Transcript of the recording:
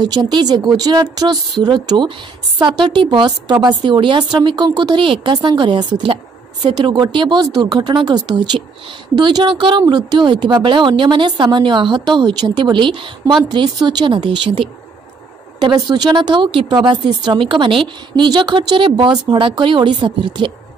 କହିଛନ୍ତି ଯେ ଗୁଜୁରାଟର ସୁରତରୁ 7ଟି ବସ୍ ପ୍ରବାସୀ ଓଡ଼ିଆ ଶ୍ରମିକଙ୍କୁ ଧରି ଏକା ସାଙ୍ଗରେ ଆସୁଥିଲା। ସେଥିରୁ ଗୋଟିଏ ବସ୍ ଦୁର୍ଘଟଣାଗ୍ରସ୍ତ ହୋଇଛି। 2 ଜଣଙ୍କର ମୃତ୍ୟୁ ହୋଇଥିବା ବେଳେ ଅନ୍ୟମାନେ ସାମାନ୍ୟ ଆହତ ହୋଇଛନ୍ତି ବୋଲି ମନ୍ତ୍ରୀ ସୂଚନା ଦେଇଛନ୍ତି। ତେବେ ସୂଚନା ଥାଉ କି ପ୍ରବାସୀ ଶ୍ରମିକମାନେ ନିଜ ଖର୍ଚ୍ଚରେ ବସ୍ ଭଡ଼ା କରି ଓଡ଼ିଶା ଫେରୁଥିଲେ।